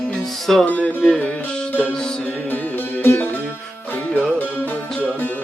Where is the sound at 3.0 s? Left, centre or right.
Left.